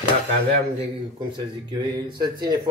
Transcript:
Dacă aveam, de, cum să zic eu, se ține.